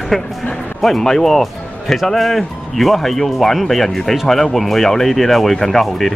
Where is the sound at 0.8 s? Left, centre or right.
Centre.